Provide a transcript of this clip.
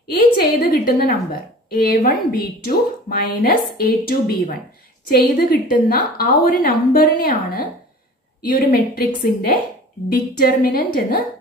ഈ ചെയ്ത് കിട്ടുന്ന number a1 b2 minus a2 b1 ചെയ്ത് കിട്ടുന്ന ആ ഒരു നമ്പറിനെയാണ് ഈ ഒരു മെട്രിക്സിന്റെ ഡിറ്റർമിനന്റ് എന്ന്.